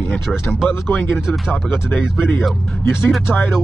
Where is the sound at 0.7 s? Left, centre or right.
Centre.